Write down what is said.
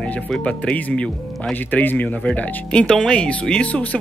né? Já foi para 3 mil, mais de 3 mil na verdade. Então é isso. Isso se